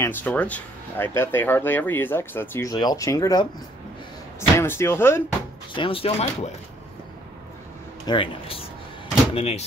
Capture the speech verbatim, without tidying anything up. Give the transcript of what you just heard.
And storage. I bet they hardly ever use that because that's usually all chingered up. Stainless steel hood, stainless steel microwave. Very nice. And then a